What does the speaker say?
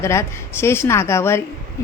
शेषनागावर.